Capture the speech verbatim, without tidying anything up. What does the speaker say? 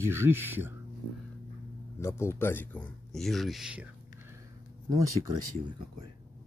Ежище. На полтазика он. Ежище. Носик красивый какой.